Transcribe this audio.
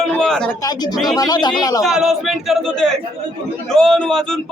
सरकार की तुझं मला ढकला लावला. अनाउन्समेंट करत होते 2 वाजून.